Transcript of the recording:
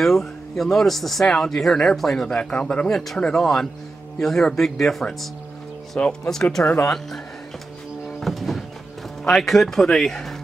You'll notice the sound, you hear an airplane in the background, but I'm going to turn it on. You'll hear a big difference. So let's go turn it on. I could put a